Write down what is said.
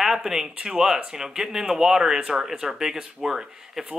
Happening to us. You know, getting in the water is our biggest worry. If